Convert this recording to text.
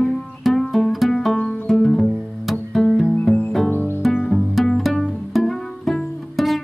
(no speech)